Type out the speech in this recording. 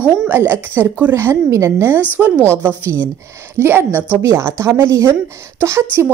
هم الأكثر كرها من الناس والموظفين، لأن طبيعة عملهم تحتم.